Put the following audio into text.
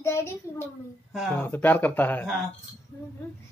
Daddy फिर mummy. हाँ, तो प्यार करता है। हाँ।